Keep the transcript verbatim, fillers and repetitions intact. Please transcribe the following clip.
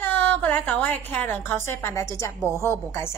Hello，过来到我的客人口水办来这只无好无介绍。